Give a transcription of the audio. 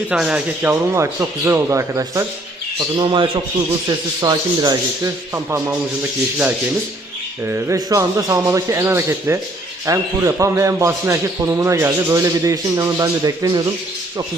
Bir tane erkek yavrum var ki çok güzel oldu arkadaşlar. Bakın normalde çok durgun, sessiz, sakin bir erkekti. Tam parmağımın ucundaki yeşil erkeğimiz. Ve şu anda salmadaki en hareketli, en kur yapan ve en baskın erkek konumuna geldi. Böyle bir değişim inanın ben de beklemiyordum. Çok güzel.